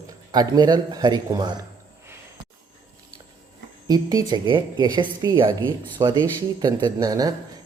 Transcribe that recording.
Admiral Harikumar. ಇತ್ತೀಚೆಗೆ ಯಶಸ್ವಿಯಾಗಿ ಸ್ವದೇಶಿ ತಂತ್ರಜ್ಞಾನ.